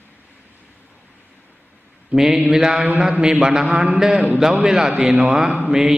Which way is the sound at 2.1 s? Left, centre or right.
Centre.